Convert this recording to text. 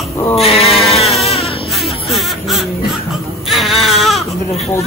Oh, so cute. I'm gonna hold.